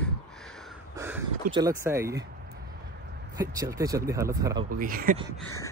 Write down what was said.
कुछ अलग सा है ये। चलते चलते हालत ख़राब हो गई है।